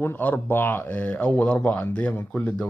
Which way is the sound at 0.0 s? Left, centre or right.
Left.